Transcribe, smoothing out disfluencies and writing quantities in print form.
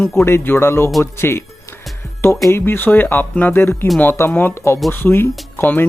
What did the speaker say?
করে জোরালো হচ্ছে। তো এই বিষয়ে আপনাদের কি মতামত অবশ্যই কমেন্ট।